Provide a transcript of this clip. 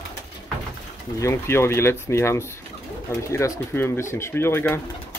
Die Jungtiere, die letzten, die haben es, habe ich eh das Gefühl, ein bisschen schwieriger.